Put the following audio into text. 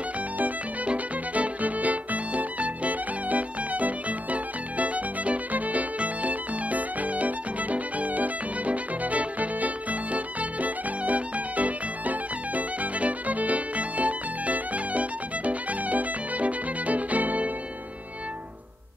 (no speech)